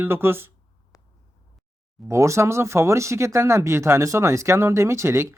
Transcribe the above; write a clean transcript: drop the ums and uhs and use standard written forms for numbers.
59. Borsamızın favori şirketlerinden bir tanesi olan İskenderun Demir Çelik.